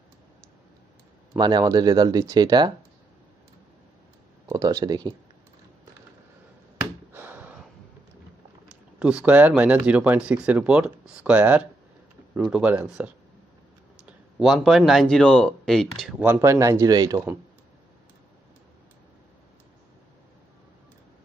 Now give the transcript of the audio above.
মানে আমাদের রেজাল্ট দিচ্ছে এটা কত আসে দেখি, 2 স্কোয়ার মাইনাস 0.6-এর উপর square root over answer 1.908, 1.908 ohm.